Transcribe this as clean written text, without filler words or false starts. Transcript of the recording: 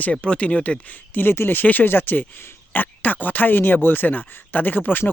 প্রতিনিয়ত তিলে তিলে শেষ হয়ে যাচ্ছে, একটা কথা এই নিয়ে বলছে না। তাদেরকে প্রশ্ন।